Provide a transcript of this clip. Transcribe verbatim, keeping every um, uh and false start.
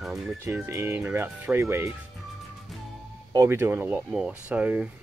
Um, which is in about three weeks, I'll be doing a lot more. So.